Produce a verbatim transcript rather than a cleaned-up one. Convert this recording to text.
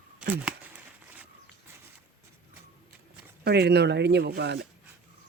അവിടെ ഇരുന്നോളൂ, അഴിഞ്ഞു പോകാതെ.